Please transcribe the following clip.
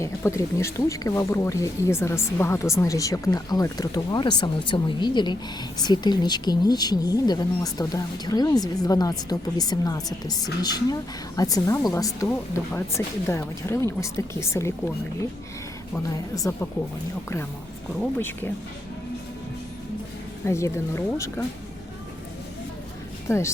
Потрібні штучки в Аврорі, і зараз багато знижечок на електротовари саме в цьому відділі. Світильнички нічні 99 гривень з 12 по 18 січня, а ціна була 129 гривень. Ось такі силіконові. Вони запаковані окремо в коробочки. Єдинорожка. Теж.